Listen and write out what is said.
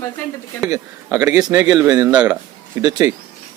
అక్కడికి స్నేక్ వెళ్ళిపోయింది ఇందాకడ. ఇటు వచ్చేయి.